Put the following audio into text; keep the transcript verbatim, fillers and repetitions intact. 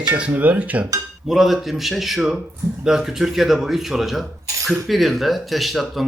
Gerekçesini verirken murad ettiğim şey şu, belki Türkiye'de bu ilk olacak. kırk bir ilde teşkilattan